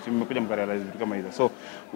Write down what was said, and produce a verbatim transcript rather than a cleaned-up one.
Si mmekuja mkarealize vitu kama hizo. So.